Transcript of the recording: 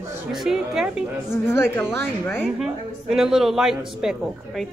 You see it, Gabby? It's like a line, right? Mm-hmm. And a little light speckle right